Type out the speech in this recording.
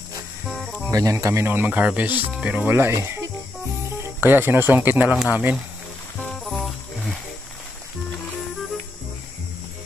Ganyan kami noon mag-harvest, pero wala eh. Kaya sinusungkit na lang namin.